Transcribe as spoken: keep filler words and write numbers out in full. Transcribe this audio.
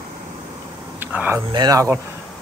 あー、うめえな、これ。